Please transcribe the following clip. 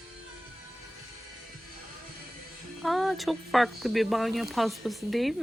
Aa, çok farklı bir banyo paspası değil mi?